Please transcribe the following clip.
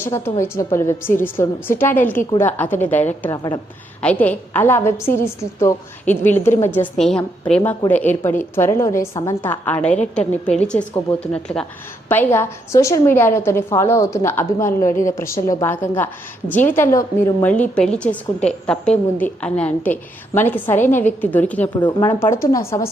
దర్శకత్వం వహించిన పలు వెబ్ సిరీస్లోనూ సిటాడెల్కి కూడా అతడే డైరెక్టర్ అవ్వడం. అయితే అలా వెబ్ సిరీస్లతో వీళ్ళిద్దరి మధ్య స్నేహం, ప్రేమ కూడా ఏర్పడి త్వరలోనే సమంత ఆ డైరెక్టర్ని పెళ్లి చేసుకోబోతున్నట్లుగా, పైగా సోషల్ మీడియాలో తను ఫాలో అవుతున్న అభిమానులు అడిగిన ప్రశ్నలో భాగంగా జీవితంలో మీరు మళ్ళీ పెళ్లి చేసుకుంటే తప్పేముంది అని అంటే, మనకి సరైన వ్యక్తి దొరికినప్పుడు మనం పడుతున్న సమస్య.